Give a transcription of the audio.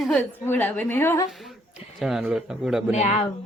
પૂડા બનાવ્યા. ચણા લોટના પૂડા બનાવી. ને આ.